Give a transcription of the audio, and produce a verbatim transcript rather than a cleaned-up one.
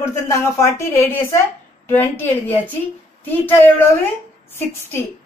கொடுத்திருந்தாங்க forty, ரேடியஸை twenty எழுதியாச்சு. Theta எவ்வளவு? சிக்ஸ்டி.